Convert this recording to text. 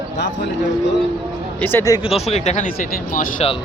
দাঁত হলে যাবে তো। এই সাইডে একটু দর্শক দেখান, এই সাইডে মাশাআল্লাহ।